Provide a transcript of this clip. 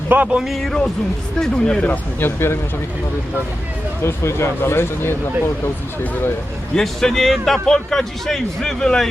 Babo, miej rozum, wstydu nie rób. Nie odbieraj mężowi honoru i odwagi. To już powiedziałem dalej. Jeszcze nie jedna Polka łzy dzisiaj wyleje. Jeszcze nie jedna Polka dzisiaj łzy wyleje.